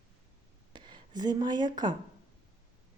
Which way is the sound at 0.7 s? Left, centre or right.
Centre.